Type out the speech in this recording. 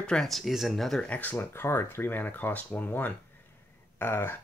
Rats is another excellent card, 3 mana cost 1/1.